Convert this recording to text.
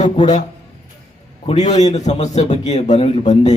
ಕೂಡ ಕುಡಿಯೋ ನೀರಿನ ಸಮಸ್ಯೆ ಬಗ್ಗೆ ಮನವಿಗಳು ಬಂದೇ.